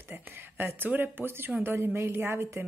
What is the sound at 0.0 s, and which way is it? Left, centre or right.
Speech, right.